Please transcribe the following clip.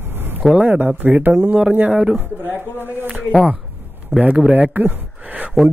കൊള്ളാം കേട്ടാ. 3 ടൺ എന്ന് പറഞ്ഞാൽ ആ ഒരു ബാക്ക് ബ്രേക്ക് ഉണ്ട്.